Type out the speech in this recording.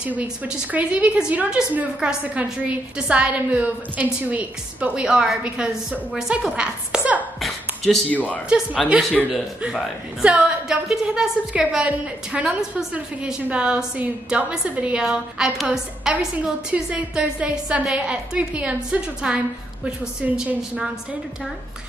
2 weeks, which is crazy because you don't just move across the country, decide and move in 2 weeks, but we are because we're psychopaths. So just you are. Just me. I'm just here to vibe, you know? So don't forget to hit that subscribe button, turn on this post notification bell so you don't miss a video. I post every single Tuesday, Thursday, Sunday at 3 p.m. Central Time, which will soon change to Mountain Standard Time.